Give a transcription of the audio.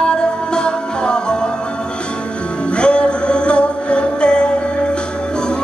Of my heart, never love me back.